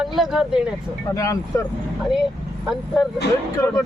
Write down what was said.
चांगलं घर देण्याचं आणि अंतर. आणि अंतर. 1 किलोमीटर.